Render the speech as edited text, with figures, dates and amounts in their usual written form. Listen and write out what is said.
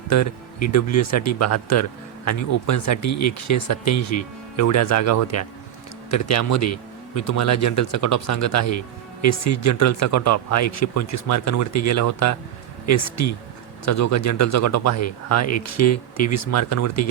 EWSसाठी 72 आणि ओपनसाठी 187 एवढ्या जागा होत्या. तर त्यामध्ये मी तुम्हाला जनरलचा कट ऑफ सांगत आहे. SC जनरलचा कट ऑफ हा 125 मार्कांवरती गेला होता. STचा जो का जनरलचा कट ऑफ आहे हा 123 मार्कांवरती.